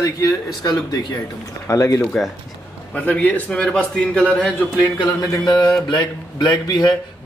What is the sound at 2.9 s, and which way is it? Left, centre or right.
A man's voice, centre.